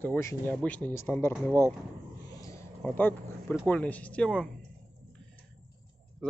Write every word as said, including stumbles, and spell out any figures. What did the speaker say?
Очень необычный, нестандартный вал. Вот так, прикольная система.